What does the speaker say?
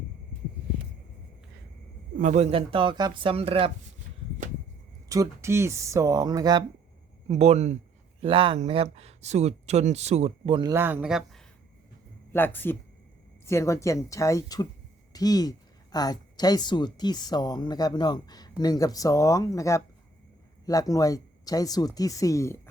มาเบิ่งกันต่อครับสำหรับ ชุดที่2นะครับ บนล่างนะครับ สูตรชนสูตรบนล่างนะครับ หลัก10เซียนขอนแก่นใช้ชุดที่ ใช้สูตรที่2นะครับพี่น้อง1กับ2นะครับ หลักหน่วยใช้สูตรที่4